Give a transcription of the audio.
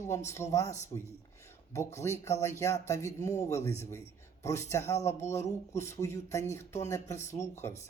Вам слова свої, бо кликала я, та відмовились ви, простягала була руку свою, та ніхто не прислухався.